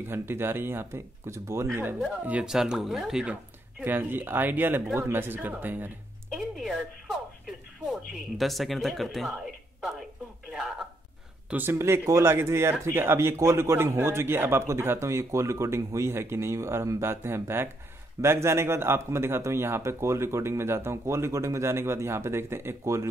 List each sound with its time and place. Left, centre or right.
0.0 s speech: right
2.4 s speech: centre
3.8 s speech: right
6.3 s a sound: centre
7.8 s speech: centre
10.5 s a sound: centre
11.7 s speech: right